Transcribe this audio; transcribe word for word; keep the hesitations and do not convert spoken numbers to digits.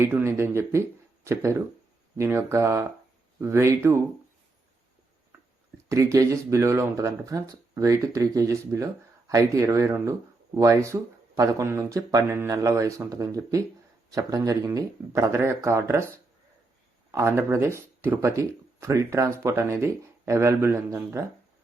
Wait ఉన్నది అని చెప్పి చెప్పారు. దీని యొక్క wait three kgs బిలోలో ఉంటుందంట friends. Weight three kgs below, height ఇరవై రెండు, వయసు పదకొండు నుంచి పన్నెండు నెలల వయసు ఉంటుందని చెప్పి చెప్పడం జరిగింది. బ్రదర్ యొక్క address Andhra Pradesh, Tirupati. Free transport అనేది అవైలబుల్ ఉందంట.